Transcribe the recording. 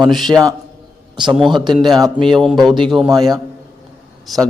മനുഷ്യ സമൂഹത്തിന്റെ ആത്മീയവും ഭൗതികവുമായ സകല.